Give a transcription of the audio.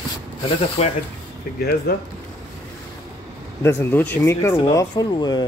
3 في 1 في الجهاز ده. ده سندوتش maker ووافل.